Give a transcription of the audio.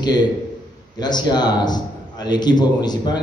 Que gracias al equipo municipal.